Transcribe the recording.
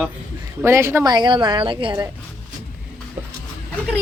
മുനേഷേട്ടൻ ഭയങ്കര നാണക്കാരൻ.